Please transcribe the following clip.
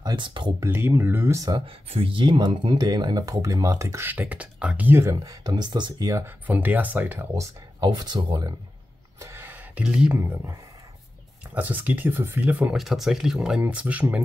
Als Problemlöser für jemanden, der in einer Problematik steckt, agieren. Dann ist das eher von der Seite aus aufzurollen. Die Liebenden. Also es geht hier für viele von euch tatsächlich um einen zwischenmenschlichen